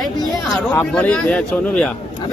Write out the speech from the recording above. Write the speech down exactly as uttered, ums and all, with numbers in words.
भी है, आरोप भी आप बड़ी भैया सोनू भैया।